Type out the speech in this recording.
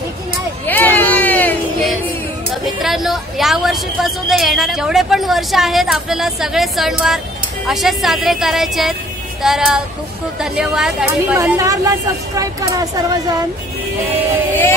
की नाही? तर मित्रांनो, या वर्षीपासून येणारे जेवढे पण वर्ष आहेत, आपल्याला सगळे सणवार असेच साजरे करायचे आहेत. तर खूप खूप धन्यवाद. आणि मंदारला सबस्क्राईब करा सर्वजण.